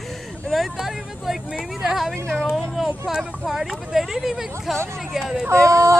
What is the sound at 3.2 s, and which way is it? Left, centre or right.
Speech, centre.